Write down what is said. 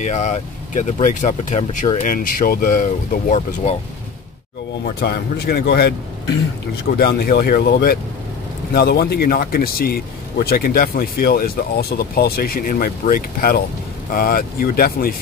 Get the brakes up at temperature and show the warp as well. Go one more time. We're just going to go ahead and just go down the hill here a little bit. Now the one thing you're not going to see, which I can definitely feel, is also the pulsation in my brake pedal. You would definitely